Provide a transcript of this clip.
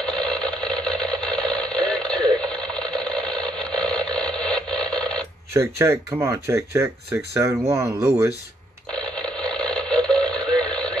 Check, check. Check, check. Come on, check, check. 671, Lewis. How about you there?